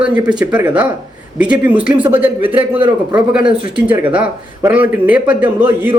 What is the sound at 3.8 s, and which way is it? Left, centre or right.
Speech, centre.